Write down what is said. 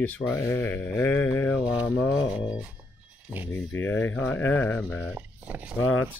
Yisrael amo, ולנביאי האמת.